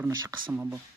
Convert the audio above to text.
Görünüş qismi bu.